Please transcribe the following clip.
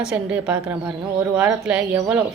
சென்று பார்க்குறேன் பாருங்கள். ஒரு வாரத்தில் எவ்வளோ.